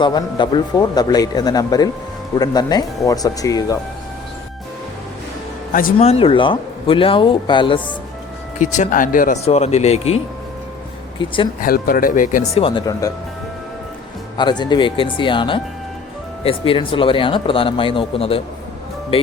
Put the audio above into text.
74488 എന്ന നമ്പറിൽ ഉടൻ തന്നെ വാട്സപ്പ് ചെയ്യുക. അജ്മാനിലുള്ള pulao palace kitchen and റെസ്റ്റോറൻറ്റിലേക്ക് kitchen ഹെൽപ്പറുടെ vacancy വന്നിട്ടുണ്ട്. അർജൻറ്റ് വേക്കൻസിയാണ്. എക്സ്പീരിയൻസ് ഉള്ളവരെയാണ് പ്രധാനമായും നോക്കുന്നത്.